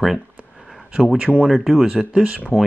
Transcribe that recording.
So what you want to do is at this point,